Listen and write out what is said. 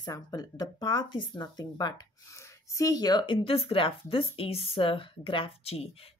Example, the path is nothing but, see here in this graph, this is graph G.